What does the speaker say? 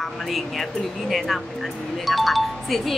อะไรอย่างเงี้ยคือลิลลี่แนะนำเป็นอันนี้เลยนะคะสีที่